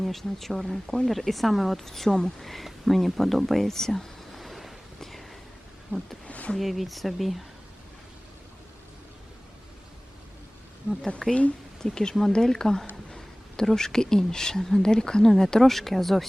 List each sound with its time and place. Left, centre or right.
0.0 s speech: centre
6.2 s a sound: left
6.6 s speech: centre
11.2 s speech: centre